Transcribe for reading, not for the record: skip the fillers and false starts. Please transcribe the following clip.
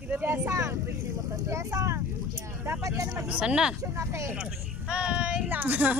Jessa! Jessa! Dapat yan maging Saan na? natin. Hi!